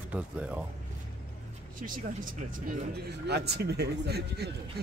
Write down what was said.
붙었어요. 실시간이잖아 지금. 아침에.